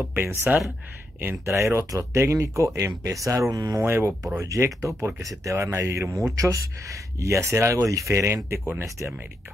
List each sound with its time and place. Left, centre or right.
0.0 s speech: right
1.4 s speech: right
3.8 s speech: right
4.4 s speech: right